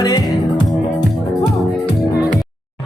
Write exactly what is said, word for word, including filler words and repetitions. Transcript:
นี้